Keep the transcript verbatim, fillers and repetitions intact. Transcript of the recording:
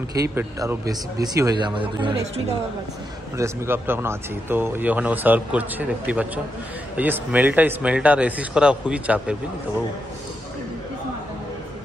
খেয়েই পেট আরও বেশি বেশি হয়ে যায় আমাদের দুজনের। রেশমি কাবাব তো এখনো আছেই। তো এই ওখানে ও সার্ভ করছে, দেখতেই পাচ্ছ। এই যে স্মেলটা, এই স্মেলটা রেসিস্ট করা খুবই চাপের, বুঝলি তো বাবু।